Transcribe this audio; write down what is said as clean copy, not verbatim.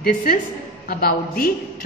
This is about the